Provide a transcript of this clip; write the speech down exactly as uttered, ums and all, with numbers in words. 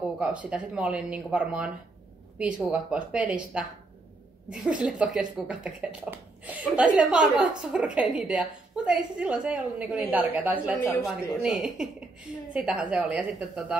Kuukausi sitä. Sitten mä olin niinku varmaan viisi kuukautta pois pelistä. Niinku silleen, että oikeesti kuka tekee tuolla. Tai silleen maailman surkein idea. Mutta ei se silloin se ei ollut niinku niin tärkeää. Tai silleen, että se oli vaan niinku, niin. Niin. Sitähän se oli. Ja sitten tota,